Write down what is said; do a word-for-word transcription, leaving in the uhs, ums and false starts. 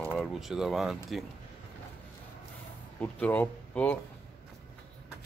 La luce davanti, purtroppo.